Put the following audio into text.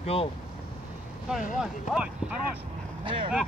Go. Sorry, what?